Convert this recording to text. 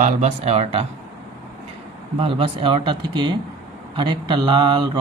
বালবাস aorta, বালবাস aorta থেকে আরেকটা লাল।